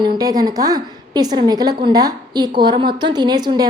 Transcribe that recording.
ఉంటే గనక పిసరు మిగలకుండా ఈ కూర మొత్తం తినేసుండే.